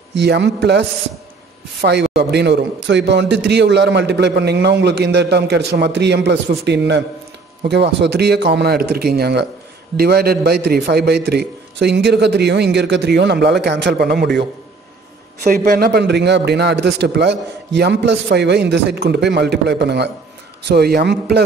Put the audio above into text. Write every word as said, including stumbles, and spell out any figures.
M plus five அப்படின்னு வரும். So இப்போ வந்துட்டு த்ரீ உள்ளார மல்டிப்ளை பண்ணிங்கன்னா உங்களுக்கு இந்த டேர்ம் கிடச்சிருமா, three M plus ஃபிஃப்டீன்னு. ஓகேவா? ஸோ த்ரீயை காமனாக எடுத்திருக்கீங்க அங்கே, divided by three, five by three. So இங்கே இருக்க த்ரீயும் இங்கே இருக்க த்ரீயும் நம்மளால் கேன்சல் பண்ண முடியும். ஸோ இப்போ என்ன பண்ணுறீங்க அப்படின்னா அடுத்த ஸ்டெப்பில் எம் ப்ளஸ் ஃபைவை இந்த சைட் கொண்டு போய் மல்டிப்ளை பண்ணுங்கள். So M plus